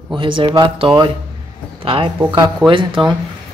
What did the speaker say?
O reservatório, tá? É pouca coisa, então.